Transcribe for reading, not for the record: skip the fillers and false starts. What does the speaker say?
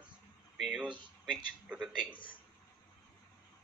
We use which to the things.